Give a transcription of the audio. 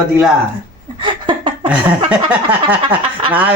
பார்த்தீங்களா? நான்.